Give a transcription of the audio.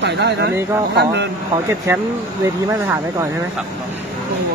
ตอนนี้ก็ขอเก็บแชมป์เวทีมาตรฐานไว้ก่อนใช่ไหม ครับ